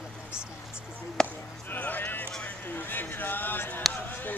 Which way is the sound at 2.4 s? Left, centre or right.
Left.